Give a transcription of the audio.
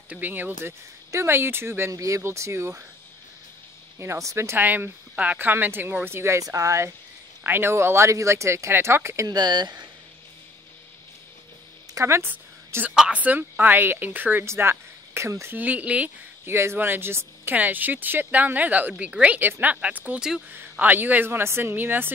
To being able to do my YouTube and be able to, you know, spend time commenting more with you guys. I know a lot of you like to kind of talk in the comments, which is awesome. I encourage that completely. If you guys want to just kind of shoot shit down there, that would be great. If not, that's cool too. You guys want to send me messages.